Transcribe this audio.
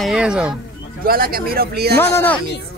Eso. Yo a la que miro flida. No, no, no.